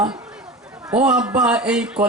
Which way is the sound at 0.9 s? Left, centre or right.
Centre.